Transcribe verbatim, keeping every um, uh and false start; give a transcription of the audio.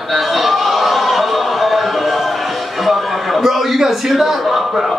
Bro, you guys hear that?